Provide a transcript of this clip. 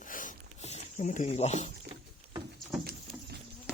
ยังไม่ถึงอีกเหรอ?